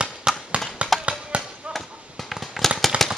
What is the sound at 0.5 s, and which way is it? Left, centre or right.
Tap, right.